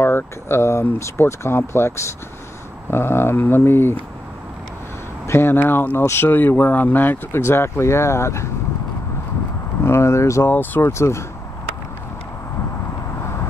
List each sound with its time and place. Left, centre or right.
0.0 s speech: left
5.2 s a sound: left
5.6 s speech: left
9.8 s speech: left
10.4 s speech: left
10.9 s speech: left